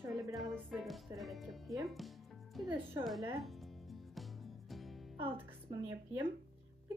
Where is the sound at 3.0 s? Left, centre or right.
Centre.